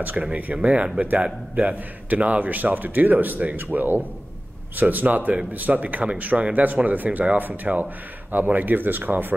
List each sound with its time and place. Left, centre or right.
0.2 s speech: right
6.3 s speech: right
6.6 s speech: right